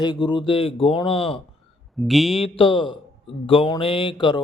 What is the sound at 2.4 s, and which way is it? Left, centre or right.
Speech, left.